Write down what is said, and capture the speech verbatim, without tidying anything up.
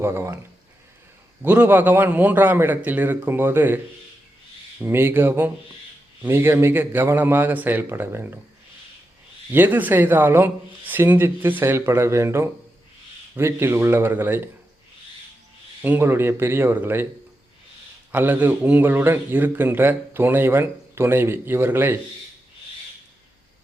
பகவான். குரு பகவான் மூன்றாம் இடத்தில் இருக்கும்போது மிகவும் மிக மிக கவனமாக செயல்பட வேண்டும். எது செய்தாலும் சிந்தித்து செயல்பட வேண்டும். வீட்டில் உள்ளவர்களை, உங்களுடைய பெரியவர்களை அல்லது உங்களுடன் இருக்கின்ற துணைவன் துணைவி இவர்களை.